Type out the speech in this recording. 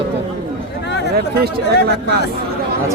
এটা ফিক্সড 1,05,000।